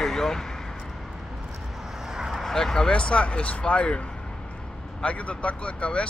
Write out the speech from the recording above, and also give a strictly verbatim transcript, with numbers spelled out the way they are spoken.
Yo. La cabeza is fire. I give the taco de cabeza.